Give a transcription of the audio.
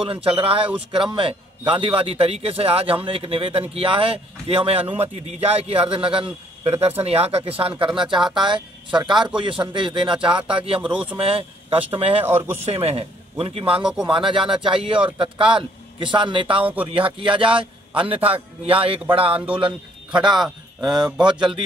आंदोलन चल रहा है, उस क्रम में गांधीवादी तरीके से आज हमने एक निवेदन किया है कि हमें अनुमति दी जाए कि अर्धनग्न प्रदर्शन यहाँ का किसान करना चाहता है। सरकार को ये संदेश देना चाहता है कि हम रोष में हैं, कष्ट में हैं और गुस्से में हैं। उनकी मांगों को माना जाना चाहिए और तत्काल किसान नेताओं को रिहा किया जाए, अन्यथा यहाँ एक बड़ा आंदोलन खड़ा बहुत जल्दी।